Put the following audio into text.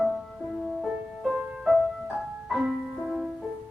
(no speech)